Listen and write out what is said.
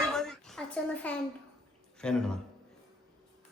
അച്ഛന് fan. Fan ഇടണം.